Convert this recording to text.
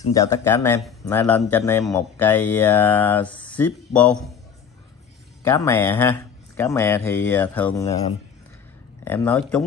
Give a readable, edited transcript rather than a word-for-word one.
Xin chào tất cả anh em, nay lên cho anh em một cây Shippo cá mè ha. Cá mè thì thường em nói chúng.